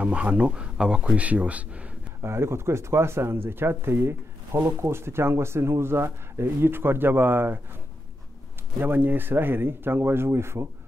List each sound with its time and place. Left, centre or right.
0.0 s speech: centre
2.2 s speech: right
8.7 s speech: right